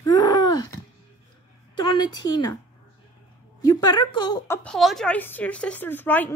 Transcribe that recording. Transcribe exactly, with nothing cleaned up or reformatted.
Ugh. Donatina, you better go apologize to your sisters right now.